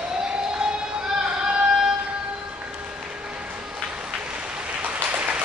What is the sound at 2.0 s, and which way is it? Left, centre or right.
Music, right.